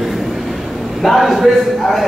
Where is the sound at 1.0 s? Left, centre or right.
Centre.